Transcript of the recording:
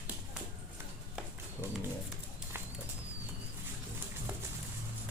ตัวเมีย